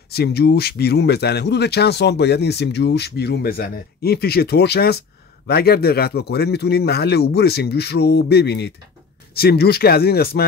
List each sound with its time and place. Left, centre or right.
0.1 s speech: left